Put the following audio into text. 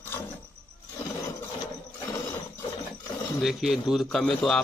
देखिए दूध कम है तो आप।